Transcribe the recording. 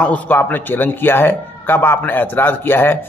उसको आपने चैलेंज किया है, कब आपने एतराज़ किया है।